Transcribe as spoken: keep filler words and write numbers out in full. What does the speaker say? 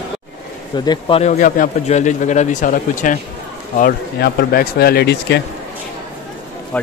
तो देख पा रहे होगे आप यहाँ पर ज्वेलरीज वगैरह भी सारा कुछ है और यहाँ पर बैग्स वगैरह लेडीज़ के। और।